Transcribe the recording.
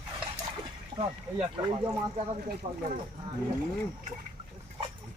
এই যে মাছ দেখাবি তাই পাগলা।